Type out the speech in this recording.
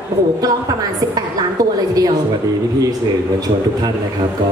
โอ้โหกล้องประมาณ 18 ล้านตัวเลยทีเดียว สวัสดีพี่ๆสื่อมวลชนทุกท่านนะครับก็